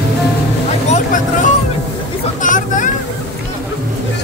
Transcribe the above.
Ai, gol, patrón! Mi fa tarde!